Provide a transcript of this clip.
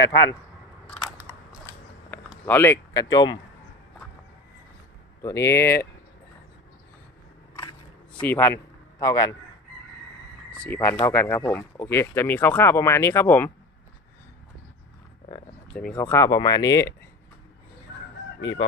8,000 ล้อเหล็กกระจม ตัวนี้ 4,000 เท่ากัน 4,000 เท่ากันครับผม โอเค จะมีคร่าวๆประมาณนี้ครับผม จะมีคร่าวๆประมาณนี้ มีประ